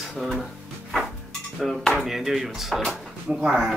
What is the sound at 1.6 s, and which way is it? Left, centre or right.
Speech, centre.